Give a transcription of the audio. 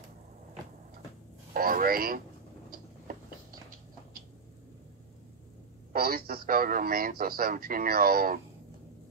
Alrighty. Police discovered the remains of 17-year-old.